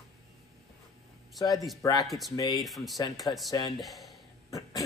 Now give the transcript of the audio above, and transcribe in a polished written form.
So I had these brackets made from SendCutSend.